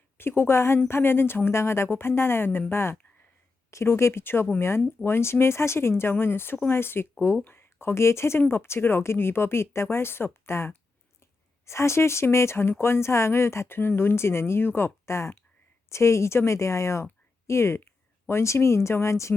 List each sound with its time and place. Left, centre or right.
0.2 s speech: left